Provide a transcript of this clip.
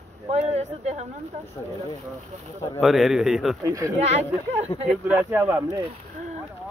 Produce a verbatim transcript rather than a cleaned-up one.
पहिलो यसो देखाउनु नि त। पहिरो हेरी यो। यो कुरा चाहिँ अब हामीले।